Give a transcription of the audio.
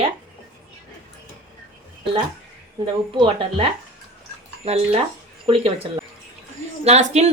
நல்லா இந்த உப்பு வாட்டரில் நல்லா குளிக்க வச்சிடலாம். நான் ஸ்கின்.